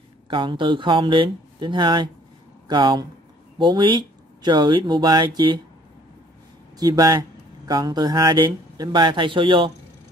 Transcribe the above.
Cộng từ 0 đến 2 cộng 4x trừ x mũ 3 chia 3 cộng từ 2 đến 3, thay số vô.